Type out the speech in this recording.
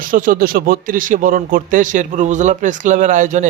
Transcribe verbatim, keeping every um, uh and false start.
চোদ্দশো বত্রিশকে বরণ করতে শেরপুর উপজেলা প্রেস ক্লাবের আয়োজনে।